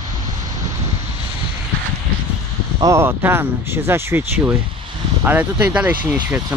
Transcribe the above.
O, tam się zaświeciły. Ale tutaj dalej się nie świecą.